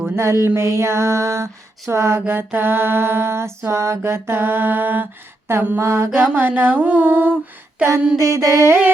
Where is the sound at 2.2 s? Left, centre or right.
Right.